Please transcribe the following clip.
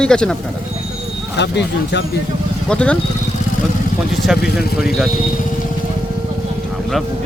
ঠিক আছেন আপনারা? 26 জন, 26 জন। কতজন? 25-26 জন শরিক আছি আমরা।